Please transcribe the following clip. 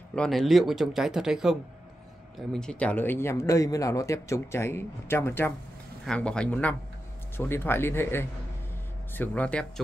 Loa này liệu có chống cháy thật hay không? Đấy, mình sẽ trả lời anh em đây mới là loa tép chống cháy 100%, hàng bảo hành 1 năm. Số điện thoại liên hệ đây. Xưởng loa tép chống.